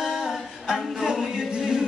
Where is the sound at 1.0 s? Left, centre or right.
Centre.